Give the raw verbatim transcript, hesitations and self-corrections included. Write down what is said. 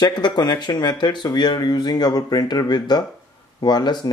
Check the connection method. So we are using our printer with the wireless.